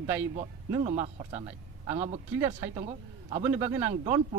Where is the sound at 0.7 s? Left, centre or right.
Right.